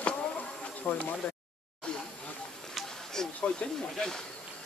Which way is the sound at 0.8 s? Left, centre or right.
Left.